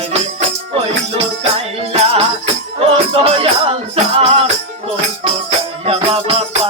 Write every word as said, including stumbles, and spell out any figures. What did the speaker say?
কইল কাইলা ও দয়াল চাঁদ, কোন বাবা।